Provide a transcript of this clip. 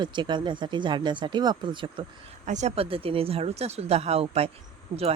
स्वच्छ करण्यासाठी, झाडण्यासाठी वापरू शकतो. अशा पद्धतीने झाडूचा सुद्धा हा उपाय जो.